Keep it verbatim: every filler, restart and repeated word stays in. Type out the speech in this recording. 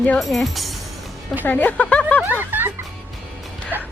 เยอะไงต้องใช้เนี่ย